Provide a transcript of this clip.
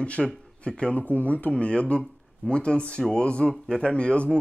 Ficando com muito medo, muito ansioso e até mesmo